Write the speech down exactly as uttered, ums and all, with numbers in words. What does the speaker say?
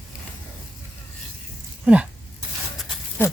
พุ่นน่ะ